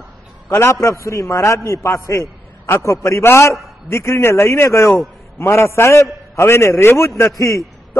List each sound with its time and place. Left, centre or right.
0.5 s a man's voice: left